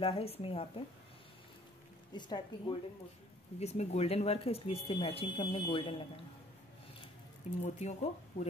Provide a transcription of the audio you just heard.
है इसमें यहाँ पे इस टाइप की गोल्डन मोती, क्योंकि इसमें गोल्डन वर्क है इसलिए इससे मैचिंग का हमने गोल्डन लगाया। इन मोतियों को पूरे।